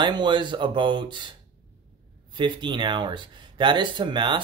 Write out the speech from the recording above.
Time was about 15 hours. That is to mask.